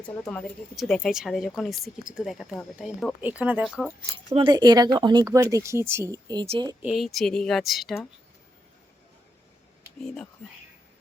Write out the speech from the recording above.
চলো তোমাদেরকে কিছু দেখাই, ছাদে যখন এসেছি কিছু তো দেখাতে হবে, তাই না? তো এখানে দেখো, তোমাদের এর আগে অনেকবার দেখিয়েছি, এই যে এই চেরি গাছটা, এই দেখো।